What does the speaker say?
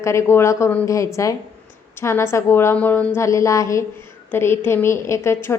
प्रकारे गोळा करून घ्यायचा आहे. छान असा गोळा मळून झालेला आहे. तर इथे मी एक